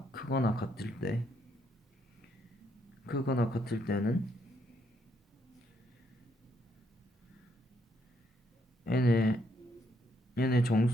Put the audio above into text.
크거나 같을 때는 n의 정수.